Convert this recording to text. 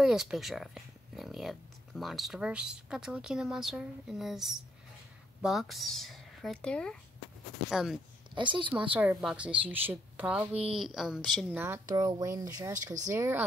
Curious picture of him. Then we have Monsterverse Godzilla King the Monster in his box right there. SH Monsterarts boxes you should probably should not throw away in the trash because they're